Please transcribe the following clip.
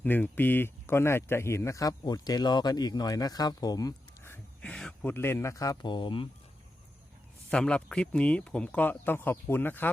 1 ปีก็น่าจะเห็นนะครับ อดใจรอกันอีกหน่อยนะครับผม พูดเล่นนะครับผม สำหรับคลิปนี้ผมก็ต้องขอบคุณนะครับ